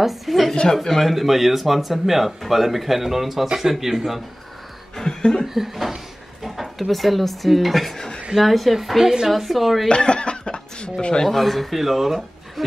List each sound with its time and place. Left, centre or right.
0.0 s speech: centre
0.8 s speech: centre
1.1 s speech: centre
5.1 s chuckle: left
5.5 s speech: centre
9.8 s speech: left
11.2 s speech: centre